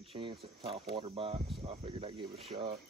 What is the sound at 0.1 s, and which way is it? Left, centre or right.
Speech, centre.